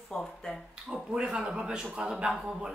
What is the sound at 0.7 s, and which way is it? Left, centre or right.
Speech, centre.